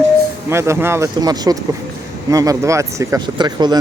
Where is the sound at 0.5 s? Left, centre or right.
Centre.